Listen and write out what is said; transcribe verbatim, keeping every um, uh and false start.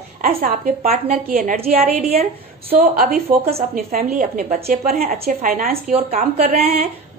ऐसा आपके पार्टनर की एनर्जी आ रही है डियर। सो अभी फोकस अपनी फैमिली, अपने बच्चे पर है, अच्छे फाइनेंस की ओर काम कर रहे हैं।